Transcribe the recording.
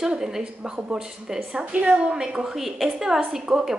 Lo tendréis bajo por si os interesa. Y luego me cogí este básico, que